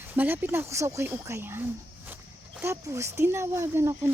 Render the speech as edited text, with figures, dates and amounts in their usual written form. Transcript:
Malapit na ako sa ukay-ukayan. Tapos, tinawagan ako.